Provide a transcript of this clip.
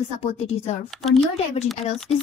The support they deserve. For neurodivergent adults, this